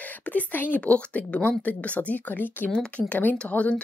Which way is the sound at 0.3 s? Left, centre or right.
Left.